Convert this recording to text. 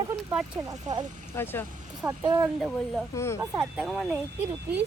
এখন পাচ্ছে না স্যার। আচ্ছা। 7 টাকা আনতে বললো। 7 টাকা মানে 80 রুপিস।